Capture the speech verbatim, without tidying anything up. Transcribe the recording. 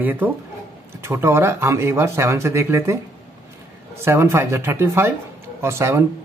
ये तो छोटा हो रहा है, हम एक बार सेवन से देख लेते हैं। सेवन फाइव जा थर्टी फाइव और सेवन।